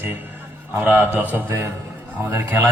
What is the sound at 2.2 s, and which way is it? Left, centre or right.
Speech, right.